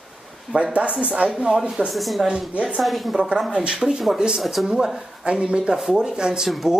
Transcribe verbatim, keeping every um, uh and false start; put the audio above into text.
Weil das ist eigenartig, dass das in deinem derzeitigen Programm ein Sprichwort ist, also nur eine Metaphorik, ein Symbol.